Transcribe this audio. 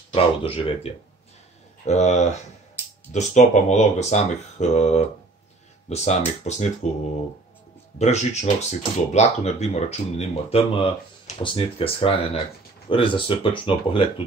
Pravo doživetje. Dostopamo lahko do samih posnetkov brezžično, lahko si tudi v oblaku naredimo račun in imamo tam posnetke shranjene. Res, da se pač na pogled tudi.